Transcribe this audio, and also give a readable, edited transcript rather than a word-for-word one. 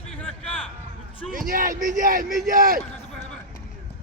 Игрока! Лупчук! Меняй, меняй, меняй! Забирай, забирай.